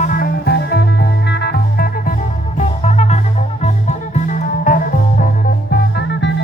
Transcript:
(no speech)